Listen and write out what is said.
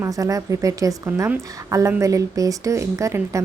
Masala prepare చేసుకుందాం. అల్లం వెల్లుల్లి పేస్ట్ ఇంకా 2.